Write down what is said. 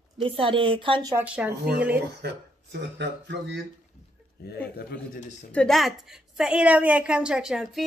This are the contraction feeling. So that plug in? Yeah, that plug into this. To that. So either way, contraction feeling.